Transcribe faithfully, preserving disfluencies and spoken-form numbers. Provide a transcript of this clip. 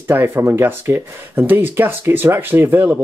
Diaphragm and gasket, and these gaskets are actually available.